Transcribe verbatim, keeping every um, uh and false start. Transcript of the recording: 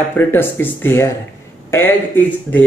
Apparatus is there, egg is there.